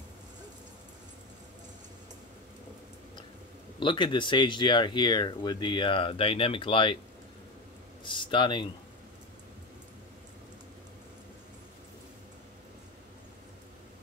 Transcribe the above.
Look at this HDR here with the dynamic light. Stunning.